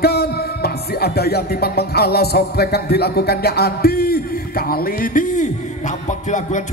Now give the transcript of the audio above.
Masih ada Yatiman menghalau sontekan dilakukannya Andi. Kali ini nampak dilakukan.